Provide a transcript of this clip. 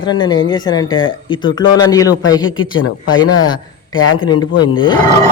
నేను ఏం చేశానంటే ఈ తొట్టిలో ఉన్న నీళ్ళు పైకి ఎక్కిచ్చాను. పైన ట్యాంక్ నిండిపోయింది.